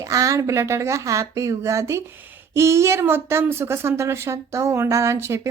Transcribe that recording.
And బిలేటెడ్గా happy Ugadi. ఈ year మొత్తం సుఖ సంతోషంతో ఉండాలని చెప్పి.